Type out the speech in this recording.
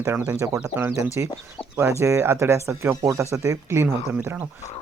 मित्रांनो त्यांच्या पोटातून आणि त्यांची जे आतडे असतात किंवा पोट असतं ते क्लीन होतं मित्रांनो.